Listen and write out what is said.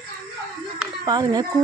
பாருங்கள்.